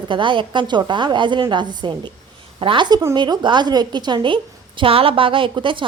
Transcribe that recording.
కదా, ఎక్కని చోట వ్యాజిలిన్ రాసేసేయండి. రాసి ఇప్పుడు మీరు గాజులు ఎక్కించండి, చాలా బాగా ఎక్కుతాయి.